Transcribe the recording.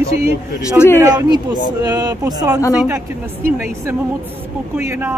Čtyři liberální poslanci, ano. Tak s tím nejsem moc spokojená.